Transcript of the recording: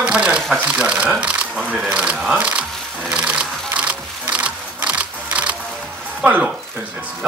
판이 아직 닫히지 않은 막내 레나 양. 네. 빨로 변신했습니다.